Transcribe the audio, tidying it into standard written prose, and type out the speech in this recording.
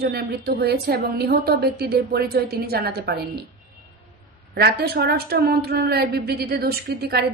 জনের মৃত্যু হয়েছে এবং নিহত ব্যক্তিদের পরিচয় তিনি জানাতে পারেননি। রাতে স্বরাষ্ট্র মন্ত্রণালয়ের বিবৃতিতে দুষ্কৃতিকারী।